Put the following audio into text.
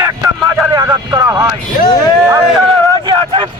একটা মাজারে আঘাত করা হয়। আপনারা রাজি আছেন?